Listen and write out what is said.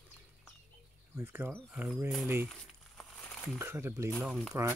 We've got a really incredibly long